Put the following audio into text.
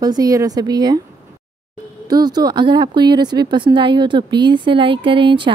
सी ये रेसिपी है। तो दोस्तों अगर आपको ये रेसिपी पसंद आई हो तो प्लीज़ इसे लाइक करें।